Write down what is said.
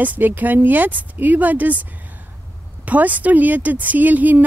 Wir können jetzt über das postulierte Ziel hinaus.